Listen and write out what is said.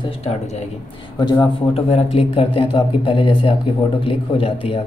Start हो जाएगी। और जब आप फ़ोटो वगैरह क्लिक करते हैं तो आपकी पहले जैसे आपकी फ़ोटो क्लिक हो जाती है।